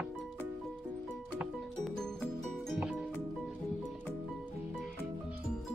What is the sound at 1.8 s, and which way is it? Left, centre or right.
Music, centre.